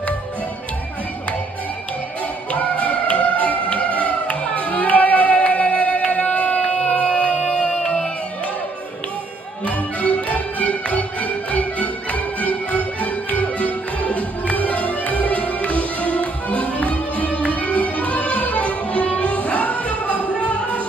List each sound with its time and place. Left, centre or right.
2.5 s music: left
9.7 s music: left